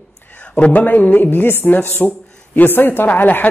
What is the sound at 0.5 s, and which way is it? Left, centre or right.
Speech, left.